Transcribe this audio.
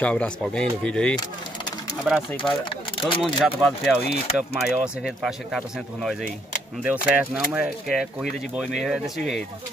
Um abraço pra alguém no vídeo aí. Abraço aí para todo mundo de Jatobá do Piauí, Campo Maior, Cerveja Pacheco que tá torcendo por nós aí. Não deu certo não, mas que é corrida de boi mesmo, é desse jeito.